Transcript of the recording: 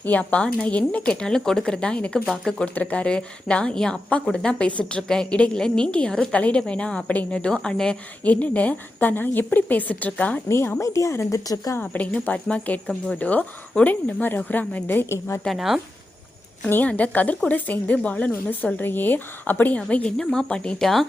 என் அப்பா நான் என்ன கேட்டாலும் கொடுக்கறதா எனக்கு வாக்கு கொடுத்துருக்காரு. நான் என் அப்பா கூட தான் பேசிட்டு இருக்கேன், இடையில நீங்கள் யாரும் தலையிட வேணாம் அப்படின்னதும் அண்ணன் என்னென்னு தானா எப்படி பேசிட்டு இருக்கா, நீ அமைதியாக இருந்துட்டு இருக்கா அப்படின்னு பத்மா கேட்கும்போது உடனே நம்ம ரகுராம் வந்து ஏமா தானா நீ அந்த கதிர் கூட சேர்ந்து வாழணும்னு சொல்றியே, அப்படி அவ என்னம்மா பண்ணிட்டா?